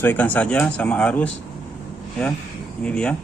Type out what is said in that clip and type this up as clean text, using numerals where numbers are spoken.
Sesuaikan saja sama arus ya. Ini dia.